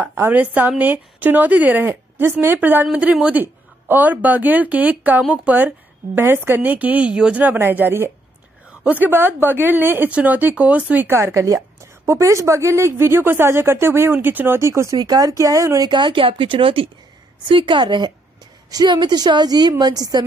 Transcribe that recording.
आमने सामने चुनौती दे रहे हैं, जिसमें प्रधानमंत्री मोदी और बघेल के कामों पर बहस करने की योजना बनाई जा रही है। उसके बाद बघेल ने इस चुनौती को स्वीकार कर लिया। भूपेश बघेल ने एक वीडियो को साझा करते हुए उनकी चुनौती को स्वीकार किया है। उन्होंने कहा कि आपकी चुनौती स्वीकार है। श्री अमित शाह जी मंच समेत।